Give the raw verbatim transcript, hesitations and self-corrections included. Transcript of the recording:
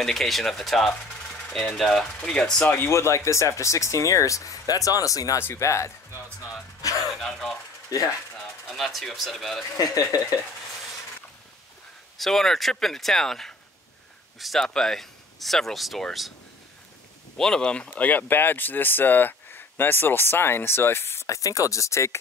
Indication of the top. And uh, when you got soggy wood like this after sixteen years, that's honestly not too bad. No, it's not. Really, not at all. Yeah. No, I'm not too upset about it. So on our trip into town, we stopped by several stores. One of them, I got badged this uh, nice little sign, so I, f I think I'll just take